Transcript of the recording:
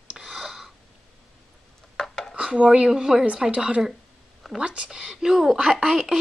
Who are you? Where is my daughter? What? No, I.